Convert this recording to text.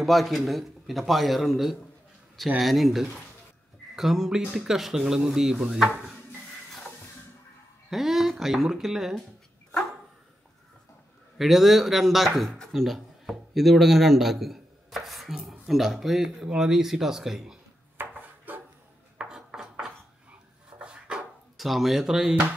ബാക്കിയുണ്ട്. പിന്നെ പയറുണ്ട്, ചേനയുണ്ട്. കംപ്ലീറ്റ് കഷ്ണങ്ങളൊന്നും ദീപണ. കൈമുറിക്കല്ലേ എടി, അത് രണ്ടാക്ക് ഉണ്ടോ? ഇതിവിടെ ഇങ്ങനെ രണ്ടാക്ക് ഉണ്ടോ? അപ്പോൾ വളരെ ഈസി ടാസ്ക്കായി. സമയം എത്രയായി?